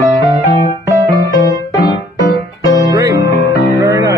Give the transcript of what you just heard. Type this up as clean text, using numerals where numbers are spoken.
Great. Very nice.